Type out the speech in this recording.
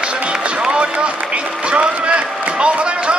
一緒に勝利を一丁締め行いましょう。